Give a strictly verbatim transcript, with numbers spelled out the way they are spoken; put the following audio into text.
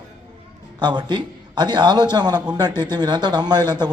కాబట్టి అది ఆలోచన మనకు ఉన్నట్టయితే మీరంతా అమ్మాయిలంతా.